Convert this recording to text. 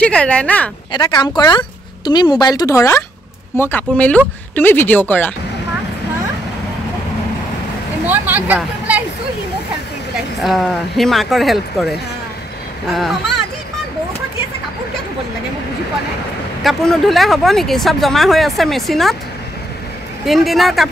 ঠিক कर रहा है না? এটা কাম কৰা, তুমি মোবাইলটো ধৰা, মই কাপোৰ মেলো, তুমি ভিডিঅ' কৰা। মই মাক হেল্প কৰিবলৈ আহিছো, সি মোক হেল্প কৰিবলৈ আহিছে। সি মাকৰ হেল্প কৰে। মামা, আজি ইমান বৰষুণ দি আছে, কাপোৰ কিয় ধুব নালাগে মই বুজি পোৱা নাই। কাপোৰ নুধুলে হ'ব নেকি? চব জমা হৈ আছে মেচিনত, তিনিদিনৰ কাপোৰ।